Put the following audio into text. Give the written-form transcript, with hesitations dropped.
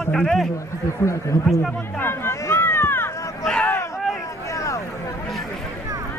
Está diciendo la gente fuera que no puede.